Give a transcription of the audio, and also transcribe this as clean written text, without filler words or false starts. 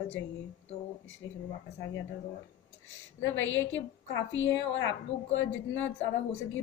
चाहिए, तो इसलिए फिर वो वापस आ गया था। तो और मतलब वही है कि काफ़ी है और आप लोग का जितना ज़्यादा हो सके।